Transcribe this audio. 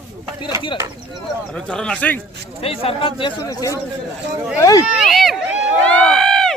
తీర తీర. నర్సింగ్. చెయ్యి, సర్కార్ చేస్తుంది, చెయ్యి.